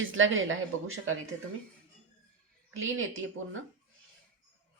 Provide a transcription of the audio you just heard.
शिजला गेलेला आहे, बघू शकाल इथे तुम्ही, क्लीन येते पूर्ण.